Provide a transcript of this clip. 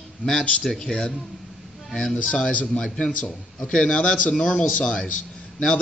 matchstick head and the size of my pencil. Okay, now that's a normal size. Now